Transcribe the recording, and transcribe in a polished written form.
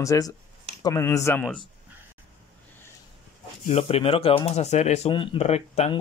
Entonces, comenzamos. Lo primero que vamos a hacer es un rectángulo.